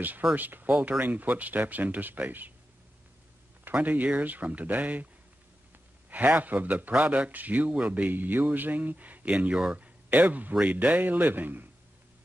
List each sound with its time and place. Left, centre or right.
0.4 s speech: right
3.7 s speech: right
6.0 s speech: right